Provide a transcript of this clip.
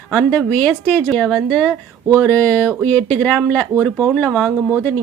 அந்த வேஸ்டேஜ் வந்து ஒரு 8 கிராமில் 1 பவுனில் வாங்கும்போது.